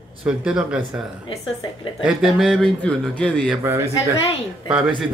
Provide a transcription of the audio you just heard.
¿Soltero o casada? Eso es secreto. Este mes 21, ¿qué día? Para ver si El 20. Para ver si